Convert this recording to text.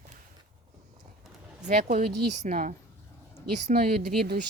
За якою дійсно існують дві душі.